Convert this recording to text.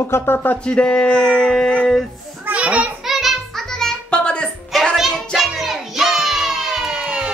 方たちです。はい、パパです。エハラ家チャンネル、イエーイ。